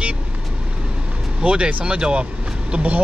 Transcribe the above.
हो जाए, समझ जाओ आप। तो बहुत।